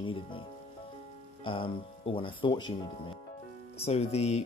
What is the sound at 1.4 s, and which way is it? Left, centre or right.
Speech, centre.